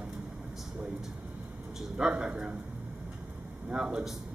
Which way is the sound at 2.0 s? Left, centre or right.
Centre.